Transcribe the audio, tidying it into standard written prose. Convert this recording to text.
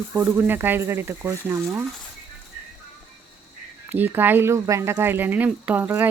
పొడుగున్న కాయలు కూడా ఇట్లా కోసినాము. ఈ కాయలు బెండకాయలు అని తొందరగా.